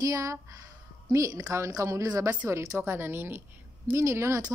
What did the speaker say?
Mi nikamuuliza basi walitoka na nini? Mi niliona tu.